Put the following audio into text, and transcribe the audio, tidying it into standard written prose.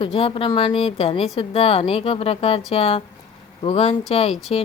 तुझ्याप्रमाणे त्यानेसुद्धा अनेक प्रकारच्या भोगांच्या इच्छेने.